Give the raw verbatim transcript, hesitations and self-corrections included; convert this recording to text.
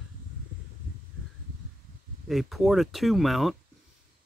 A Porta two mount.